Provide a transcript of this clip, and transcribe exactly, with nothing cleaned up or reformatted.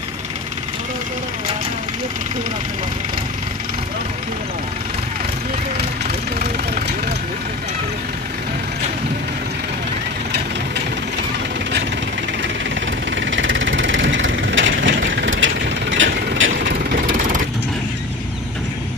(no speech)